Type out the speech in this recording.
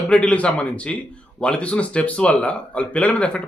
సెలబ్రిటీలకు సంబంధించి వాళ్ళు తీసుకున్న స్టెప్స్ వల్ల వాళ్ళ పిల్లల మీద ఎఫెక్ట్.